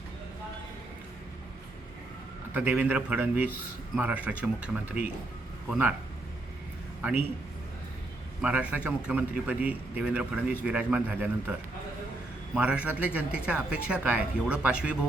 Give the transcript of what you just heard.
आता देवेंद्र फडणवीस महाराष्ट्राचे मुख्यमंत्री होणार आणि महाराष्ट्राच्या मुख्यमंत्रीपदी देवेंद्र फडणवीस विराजमान झाल्यानंतर महाराष्ट्रातल्या जनतेच्या अपेक्षा काय आहेत? एवढं पाशवी.